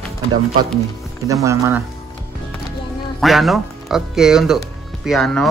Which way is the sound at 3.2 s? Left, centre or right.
Centre.